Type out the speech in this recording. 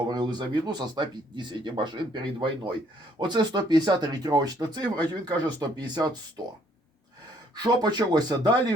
Говорили за війну со 150 машин перед війною. Оце 150 орієнтировочна цифра, він каже 150-100. Що почалося далі?